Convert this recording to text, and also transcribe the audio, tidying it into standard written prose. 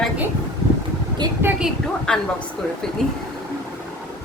আগে কেকটাকে একটু আনবক্স করে ফেলি।